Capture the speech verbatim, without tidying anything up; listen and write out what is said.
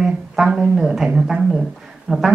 Lên, tăng lên nữa, thấy nó tăng nữa, nó tăng.